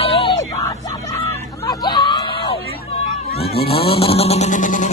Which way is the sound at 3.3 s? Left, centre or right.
Left.